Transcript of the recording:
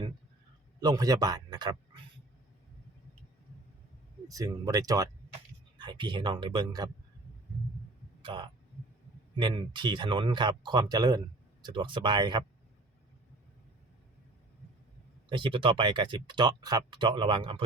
โรงพยาบาลนะครับ ซึ่งบ่ได้จอดให้พี่ให้น้องได้เบิ่งครับ ก็เน้นที่ถนนครับ ความเจริญสะดวกสบายครับ ในคลิปต่อๆไปก็สิเจาะครับ เจาะระหว่างอำเภอ